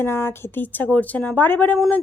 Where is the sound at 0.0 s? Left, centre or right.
Left.